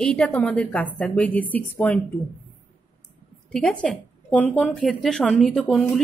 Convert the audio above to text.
এইটা তোমাদের কাজ থাকবে, এই যে 6.2, ঠিক আছে? কোন কোন ক্ষেত্রে সন্নিহিত কোণগুলি।